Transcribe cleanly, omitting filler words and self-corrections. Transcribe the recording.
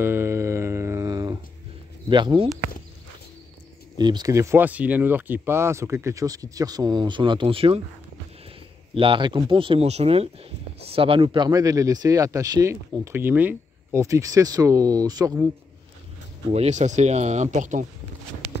vers vous. Et parce que des fois, s'il y a une odeur qui passe ou quelque chose qui tire son attention, la récompense émotionnelle, ça va nous permettre de les laisser attachés, entre guillemets, ou fixés sur vous. Vous voyez, ça c'est important.